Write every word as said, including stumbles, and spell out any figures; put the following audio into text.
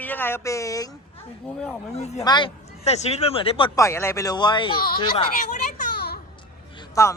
ยังไงอะปิง พูดไม่ออกไม่มีเสียง ไม่แต่ชีวิตมันเหมือนได้ปลดปล่อยอะไรไปเลยเว้ยคือแบบ แสดงว่าได้ต่อ ต่อ